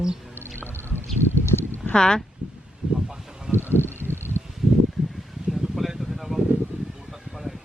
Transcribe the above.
Ha? Papasok ka lang sa Ano pala ito, ginawang butas pala eh.